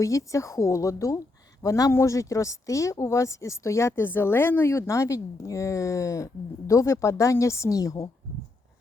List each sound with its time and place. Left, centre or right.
0.0 s a woman's voice: left